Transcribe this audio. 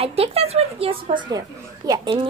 I think that's what you're supposed to do. Yeah, and